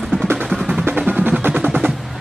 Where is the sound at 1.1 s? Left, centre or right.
Right.